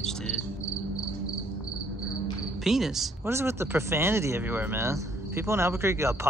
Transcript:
Dude. Penis. What is it with the profanity everywhere, man? People in Albuquerque got